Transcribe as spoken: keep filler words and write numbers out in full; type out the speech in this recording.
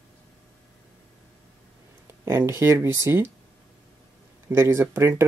And here we see there is a printer.